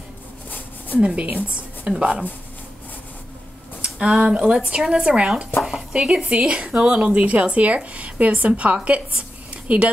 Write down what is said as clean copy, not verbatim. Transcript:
And then beans in the bottom. Let's turn this around so you can see the little details here. We have some pockets. He does